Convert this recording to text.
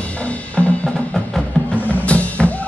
(no speech)